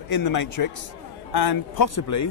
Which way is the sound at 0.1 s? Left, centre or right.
Left.